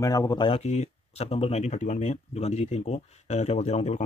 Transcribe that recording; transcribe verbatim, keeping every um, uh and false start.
मैंने आपको बताया कि सितंबर उन्नीस सौ इकतीस में जो गांधी जी थे, इनको क्या बोलते हैं, राउंड टेबल।